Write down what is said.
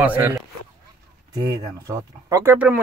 Sí, de nosotros. Ok, primo.